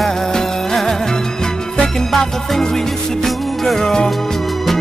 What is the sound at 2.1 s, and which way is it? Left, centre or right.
Music, centre.